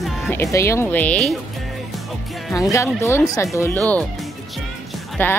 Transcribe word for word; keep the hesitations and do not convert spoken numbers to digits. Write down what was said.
Ito yung way hanggang dun sa dulo.